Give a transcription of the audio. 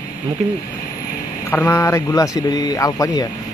Mungkin karena regulasi dari Alfanya ya.